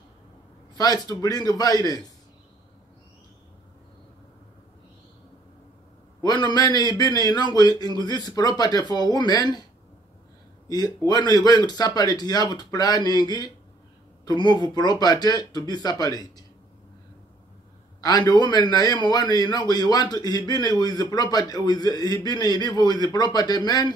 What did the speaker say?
Fights to bring violence. When men he been inongo in this property for women, when he going to separate, he have to planning to move property to be separate. And the woman na him when he know he want, he been with the property, he been he live with the property man.